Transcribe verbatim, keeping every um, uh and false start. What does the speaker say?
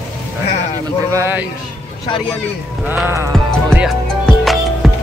मोनफैबाय। सारियालि। बरिया।